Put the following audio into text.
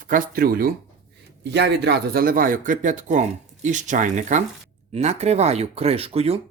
В кастрюлю я відразу заливаю кип'ятком із чайника, накриваю кришкою.